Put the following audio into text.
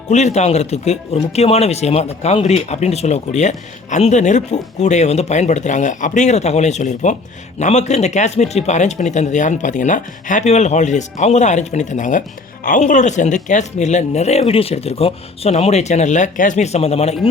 குளிர் தாங்கிறதுக்கு ஒரு முக்கியமான விஷயமா அந்த காங்கிரி அப்படின்னு சொல்லக்கூடிய அந்த நெருப்பு கூடையை வந்து பயன்படுத்துகிறாங்க அப்படிங்கிற தகவலையும் சொல்லியிருப்போம். நமக்கு இந்த காஷ்மீர் ட்ரிப் அரேஞ்ச் பண்ணி தந்தது யாருன்னு பார்த்தீங்கன்னா happy world holidays அவங்க தான் அரேஞ்ச் பண்ணி தந்தாங்க. அவங்களோட சேர்ந்து காஷ்மீரில் நிறைய வீடியோஸ் எடுத்திருக்கோம். ஸோ நம்முடைய சேனலில் காஷ்மீர் சம்மந்தமான இன்னும்